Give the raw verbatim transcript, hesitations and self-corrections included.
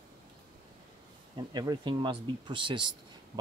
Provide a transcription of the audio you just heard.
And everything must be processed.